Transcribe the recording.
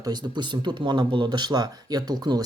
То есть, допустим, тут можна було дошла і оттолкнулась.